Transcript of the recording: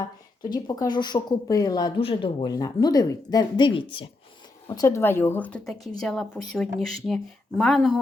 Тоді покажу, що купила. Дуже довольна. Ну, дивіться. Оце два йогурти такі взяла по сьогоднішні. Манго.